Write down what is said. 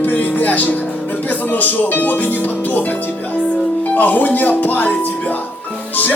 Перейдеш їх. Написано, що води не потопят тебя, огонь не опалит тебя.